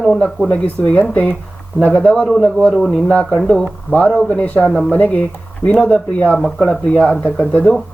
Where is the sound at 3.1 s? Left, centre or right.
Left.